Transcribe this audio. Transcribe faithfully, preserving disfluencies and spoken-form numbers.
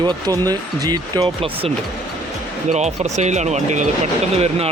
ഇരുപത്തൊന്ന് ജീറ്റോ പ്ലസ് ഉണ്ട്. ഇതൊരു ഓഫർ സെയിലാണ് വണ്ടിയുള്ളത്. പെട്ടെന്ന് വരുന്ന.